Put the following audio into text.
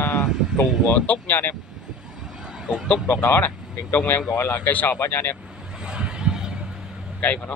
Cù túc nha anh em. Cù túc đọt đỏ này, miền Trung em gọi là cây sọp đó nha anh em. Cây mà nó.